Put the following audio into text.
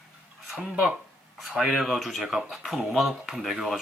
3박 4일 해가지고 제가 쿠폰 5만원 쿠폰 매겨가지고.